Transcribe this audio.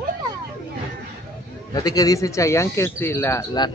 Fíjate que dice Chayanne que si la